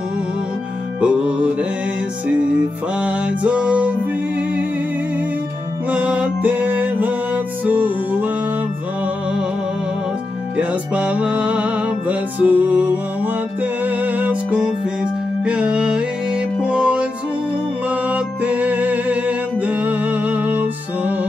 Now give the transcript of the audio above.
Porém se faz ouvir na terra sua voz, e as palavras soam até os confins, e aí pôs uma tenda ao sol.